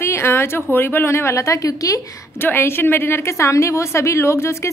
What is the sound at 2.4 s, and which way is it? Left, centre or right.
A woman's voice, left.